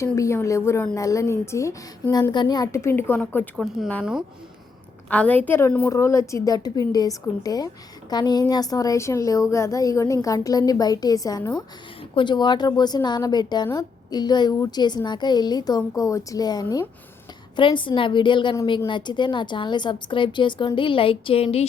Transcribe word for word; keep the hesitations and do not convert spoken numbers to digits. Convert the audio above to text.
బియ్యం లేవు రెండు నెలల నుంచి, ఇంక అందుకని అట్టుపిండి కొనుక్కొచ్చుకుంటున్నాను. అదైతే రెండు మూడు రోజులు వచ్చింది అట్టుపిండి వేసుకుంటే, కానీ ఏం చేస్తాం, రేషన్ లేవు కదా. ఇగోండి ఇంక అంట్లన్నీ బయట వేసాను, కొంచెం వాటర్ పోసి నానబెట్టాను. ఇల్లు అది ఊడ్చేసినాక వెళ్ళి తోముకోవచ్చులే అని. ఫ్రెండ్స్, నా వీడియోలు కనుక మీకు నచ్చితే నా ఛానల్ని సబ్స్క్రైబ్ చేసుకోండి, లైక్ చేయండి.